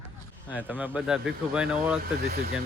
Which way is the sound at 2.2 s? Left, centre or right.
Right.